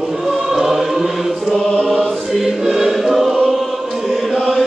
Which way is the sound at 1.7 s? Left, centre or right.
Left.